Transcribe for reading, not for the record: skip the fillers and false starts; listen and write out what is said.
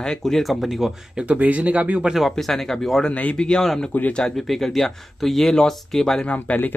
है courier company को, एक तो भेजने का भी, ऊपर से वापस आने का भी, ऑर्डर नहीं भी गया और हमने कुरियर चार्ज भी पे कर दिया। तो ये लॉस के बारे में हम पहले।